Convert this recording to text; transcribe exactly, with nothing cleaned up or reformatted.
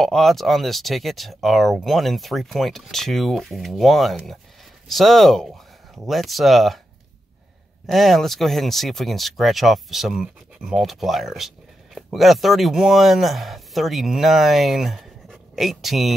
Odds on this ticket are one in three point two one. So let's uh, eh, let's go ahead and see if we can scratch off some multipliers. We got a thirty-one, thirty-nine, eighteen.